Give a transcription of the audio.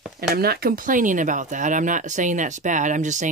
And I'm not complaining about that. I'm not saying that's bad. I'm just saying